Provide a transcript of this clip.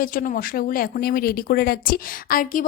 এর জন্য মশলাগুলো এখনই আমি রেডি করে রাখছি। আর কি।